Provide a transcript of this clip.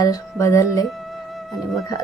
बदलले आणि मग.